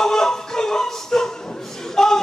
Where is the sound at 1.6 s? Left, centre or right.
Centre.